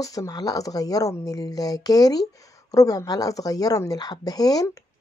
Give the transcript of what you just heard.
نص معلقه صغيرة من الكاري، ربع معلقه صغيرة من الحبهان.